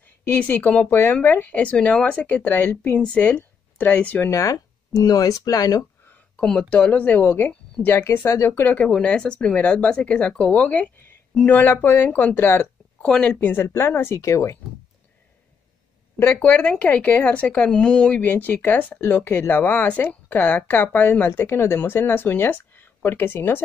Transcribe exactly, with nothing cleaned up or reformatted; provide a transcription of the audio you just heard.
Y sí, como pueden ver, es una base que trae el pincel tradicional, no es plano, como todos los de Vogue, ya que esta yo creo que fue una de esas primeras bases que sacó Vogue. No la puedo encontrar con el pincel plano, así que bueno. Recuerden que hay que dejar secar muy bien, chicas, lo que es la base, cada capa de esmalte que nos demos en las uñas, porque si no se